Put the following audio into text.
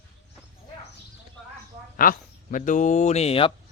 เอามาดูนี่ครับ